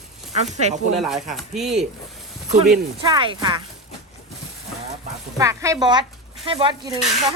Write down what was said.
เอาใส่ ขอบคุณหลาย ๆ ค่ะ พี่สุบิน ใช่ค่ะ ครับป๋าสุบิน ฝากให้บอส ให้บอสกินเพราะ